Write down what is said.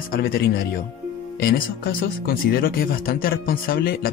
Al veterinario. En esos casos considero que es bastante responsable la